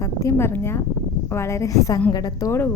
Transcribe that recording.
സത്യം പറഞ്ഞാൽ വളരെ സങ്കടത്തോടു.